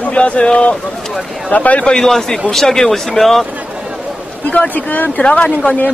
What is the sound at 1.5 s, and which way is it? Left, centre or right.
Speech, left.